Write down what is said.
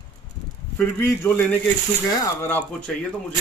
फिर भी जो लेने के इच्छुक हैं, अगर आपको चाहिए तो मुझे।